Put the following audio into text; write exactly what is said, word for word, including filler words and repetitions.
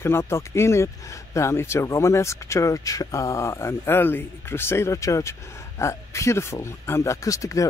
Cannot talk in it, then it's a Romanesque church, uh, an early Crusader church, uh, beautiful, and the acoustic there.